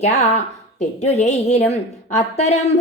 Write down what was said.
തെറ്റു ചെയ്കിലും അത്തരം.